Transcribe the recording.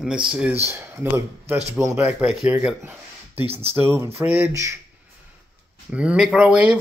And this is another vestibule in the back here. Got a decent stove and fridge. Microwave.